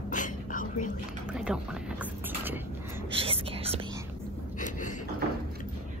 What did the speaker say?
Oh, really? But I don't want to ask the teacher. She scares me.